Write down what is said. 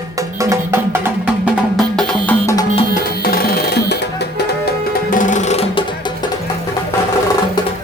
(no speech)